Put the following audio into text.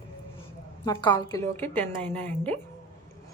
నాకు కాల్ కిలోకి 10 అయినాయండి.